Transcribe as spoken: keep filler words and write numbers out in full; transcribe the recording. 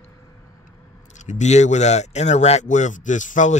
You be able to interact with this fellowship.